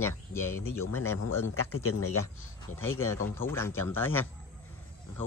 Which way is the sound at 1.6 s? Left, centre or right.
Left.